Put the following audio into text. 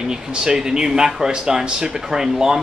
And you can see the new Macrostone Super Cream Lime.